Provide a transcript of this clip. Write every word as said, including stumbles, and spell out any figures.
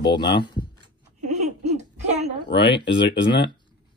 Bold now. Kinda. Right? Is it? Isn't it?